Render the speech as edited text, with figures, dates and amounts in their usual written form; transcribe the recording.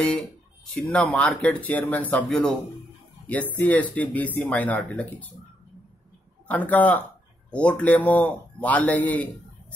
చిన్న market chairman సభ్యులు SC, ST, BC మైనారిటీలకు ఇచ్చింది. కనుక ఓట్లేమో వాళ్ళయి.